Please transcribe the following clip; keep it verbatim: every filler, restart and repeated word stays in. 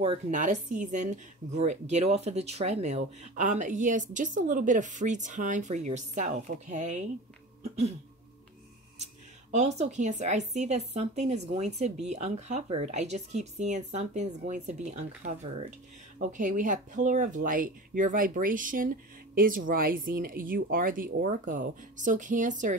Work, not a season. Get off of the treadmill. Um, yes, just a little bit of free time for yourself, okay? Also, Cancer, I see that something is going to be uncovered. I just keep seeing something is going to be uncovered. Okay, we have Pillar of Light. Your vibration is rising. You are the oracle. So, Cancer,